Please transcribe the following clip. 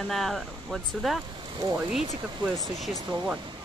Она вот сюда. О, видите, какое существо? Вот.